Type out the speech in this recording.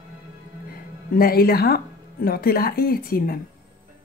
نعي لها، نعطي لها أي اهتمام.